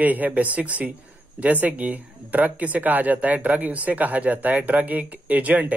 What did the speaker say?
गई है बेसिक सी, जैसे कि ड्रग किसे कहा जाता है? ड्रग इसे कहा जाता है, ड्रग एक एजेंट।